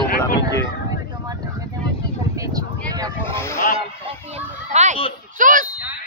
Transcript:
La minge. Hai, sus!